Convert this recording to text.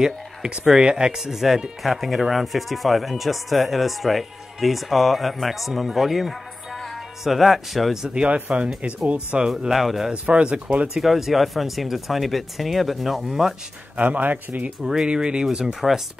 Xperia XZ capping at around 55. And just to illustrate, these are at maximum volume. So that shows that the iPhone is also louder. As far as the quality goes, the iPhone seems a tiny bit tinnier, but not much. I actually really, really was impressed.